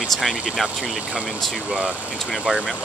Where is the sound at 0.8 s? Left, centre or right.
Centre.